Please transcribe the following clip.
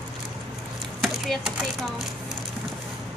which we have to take off.